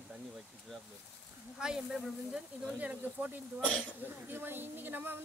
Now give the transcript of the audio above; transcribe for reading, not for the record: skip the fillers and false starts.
Hi, என் பேர் பிரபஞ்சன். இது வந்து எனக்கு 14th walk. இது வந்து இன்றைக்கி நம்ம வந்து.